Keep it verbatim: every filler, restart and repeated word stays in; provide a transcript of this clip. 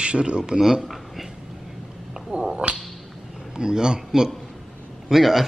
Should open up. Here we go. Look, I think I, I